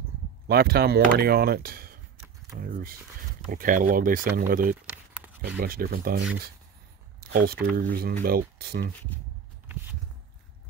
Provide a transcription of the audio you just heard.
Lifetime warranty on it. There's a little catalog they send with it. Got a bunch of different things. Holsters and belts and